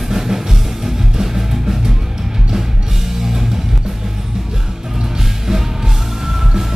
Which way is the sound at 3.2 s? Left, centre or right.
Centre.